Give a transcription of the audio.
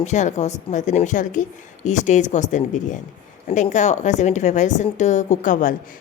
10 నిమిషాలకి ఈ స్టేజ్కి వస్తుంది బిర్యానీ. అంటే ఇంకా ఒక 75% కుక్ అవ్వాలి.